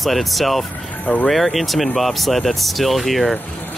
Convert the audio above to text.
Sled itself, a rare Intamin bobsled that's still here.